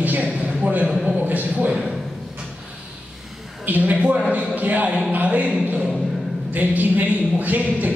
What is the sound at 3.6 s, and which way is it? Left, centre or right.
Speech, right.